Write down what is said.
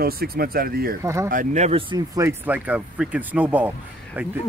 6 months out of the year. I never seen flakes like a freaking snowball. Like